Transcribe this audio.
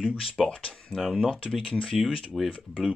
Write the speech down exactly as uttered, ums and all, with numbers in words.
Blue Spot. Now, not to be confused with Blue